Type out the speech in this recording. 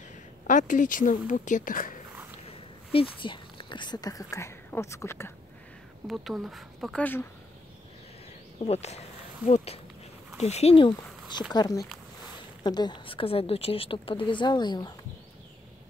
Отлично в букетах. Видите, красота какая. Вот сколько бутонов. Покажу. Вот, вот дельфиниум шикарный. Надо сказать дочери, чтоб подвязала его.